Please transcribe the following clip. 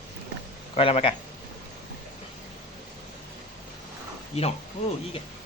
Kau lah makan. You know. Oh, you get.